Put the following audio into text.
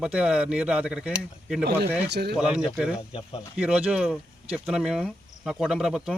పోతే నీరు రాదు ఇక్కడికి, ఎండిపోతే పొలాలని చెప్పారు. ఈరోజు చెప్తున్నాం మేము, మా కూటమి ప్రభుత్వం.